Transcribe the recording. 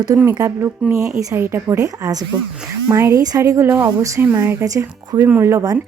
নতুন makeup look নিয়ে এই শাড়িটা পরে আসবো। মায়ের এই শাড়িগুলো অবশ্যই মায়ের কাছে খুবই মূল্যবান।